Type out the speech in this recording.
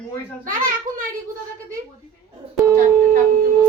দাঁড়া, এখন নয়, রিকু দাদাকে দি। চারটে ঠাকুরকে।